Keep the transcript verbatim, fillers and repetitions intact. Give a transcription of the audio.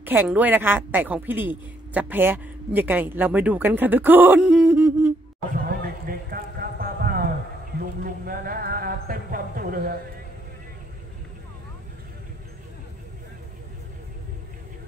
แข่งด้วยนะคะ แต่ของพี่ลีจะแพ้ยังไงเรามาดูกันค่ะทุกคน สาวเด็กๆก้าก้าป้าป้าลุงลุงนะนะเต็มความจุเลยฮะ